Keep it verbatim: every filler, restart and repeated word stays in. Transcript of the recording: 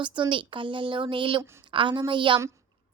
చూస్తుంది. కళ్ళల్లో నీళ్ళు. ఆనమయ్య.